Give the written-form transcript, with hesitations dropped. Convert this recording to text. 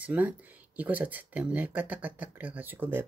하지만 이거 자체 때문에 까딱까딱 그래가지고.